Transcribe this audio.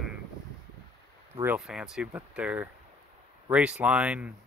Real fancy, but they're Raceline.